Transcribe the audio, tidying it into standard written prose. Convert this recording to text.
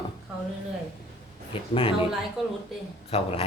เข้าเรื่อย เฮ็ดมา ๆ เข้า นี่ หลายก็หลุดเด้ เข้าหลา